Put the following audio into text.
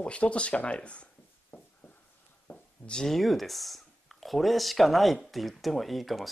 一つしかないです。自由です。これしかないって言ってもいいかもし